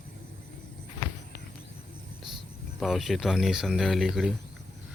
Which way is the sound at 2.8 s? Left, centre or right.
Centre.